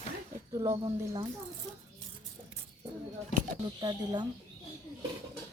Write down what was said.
একটু লবণ দিলাম, হলুদটা দিলাম।